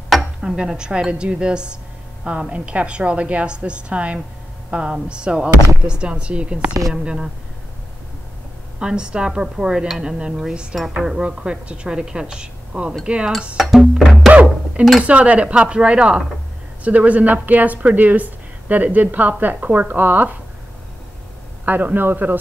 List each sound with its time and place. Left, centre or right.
0.1 s dishes: centre
0.6 s a woman's voice: centre
8.7 s a woman's voice: centre
11.2 s speech: right
13.6 s speech: centre
14.3 s music: right
15.0 s a woman's voice: right
21.6 s a woman's voice: right